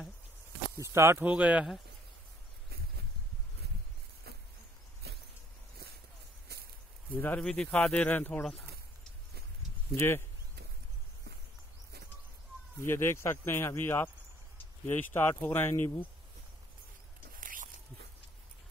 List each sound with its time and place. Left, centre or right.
0.7 s speech: right
1.2 s speech: centre
7.1 s speech: left
7.3 s speech: centre
9.9 s speech: left
12.8 s speech: left